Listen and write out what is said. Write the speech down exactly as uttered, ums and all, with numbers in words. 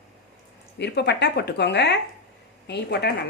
விருப்பப்பட்டால் போட்டுக்கோங்க. நெய் போட்டால் நல்லா.